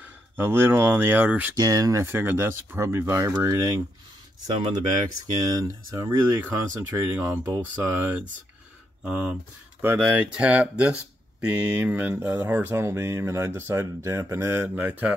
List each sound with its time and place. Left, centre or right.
0.0 s speech: right
1.6 s speech: right
2.0 s speech: right
5.4 s speech: right
6.0 s speech: right
9.0 s speech: centre
12.7 s speech: right